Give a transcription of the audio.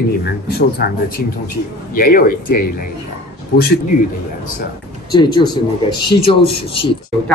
你们收藏的青铜器也有这一类的，不是绿的颜色，这就是那个西周时期有大。